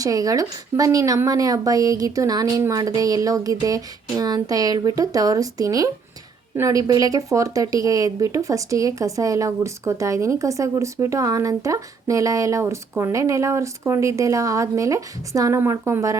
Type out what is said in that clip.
ಶುಭಾಶಯಗಳು. ಬನ್ನಿ, ನಮ್ಮನೆ ಹಬ್ಬ ಹೇಗಿತ್ತು, ನಾನೇನು ಮಾಡಿದೆ, ಎಲ್ಲೋಗಿದ್ದೆ ಅಂತ ಹೇಳ್ಬಿಟ್ಟು ತೋರಿಸ್ತೀನಿ ನೋಡಿ. ಬೆಳಗ್ಗೆ 4:30ಗೆ ಎದ್ಬಿಟ್ಟು ಫಸ್ಟಿಗೆ ಕಸ ಎಲ್ಲ ಗುಡಿಸ್ಕೋತಾ ಇದ್ದೀನಿ. ಕಸ ಗುಡಿಸ್ಬಿಟ್ಟು ಆ ನಂತರ ನೆಲ ಎಲ್ಲ ಒರೆಸ್ಕೊಂಡೆ. ನೆಲ ಒರೆಸ್ಕೊಂಡಿದ್ದೆಲ್ಲ ಆದಮೇಲೆ ಸ್ನಾನ ಮಾಡ್ಕೊಂಬರೋಣ.